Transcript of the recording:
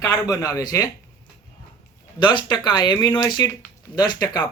carbon આવે છે, 10% amino acid, 10%